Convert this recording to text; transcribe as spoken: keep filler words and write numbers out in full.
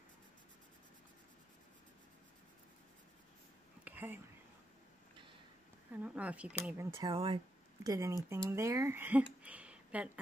Okay. I don't know if you can even tell I did anything there, but